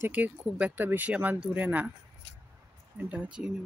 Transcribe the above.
থেকে খুব একটা বেশি আমার দূরে না। এটা হচ্ছে।